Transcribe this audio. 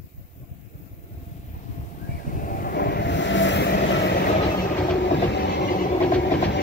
(no speech)